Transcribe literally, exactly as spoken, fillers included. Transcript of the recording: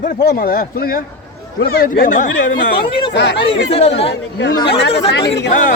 பேர் போலாமா அதை? சொல்லுங்க. இவ்வளவு பேர் எப்படி போலாமா? தொங்கின்னு போற மாதிரி இருக்கு சார் அதுல. மூணு மணி நேரம் தாண்டி நிக்கிறோம்.